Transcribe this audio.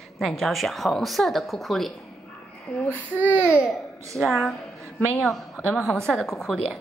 那你就要选红色的哭哭脸。不是。是啊，没有，有没有红色的哭哭脸？